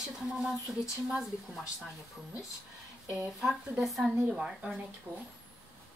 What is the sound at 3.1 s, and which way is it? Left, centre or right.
Speech, centre.